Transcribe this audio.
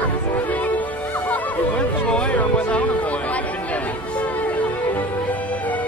With a boy or without a boy, you can dance.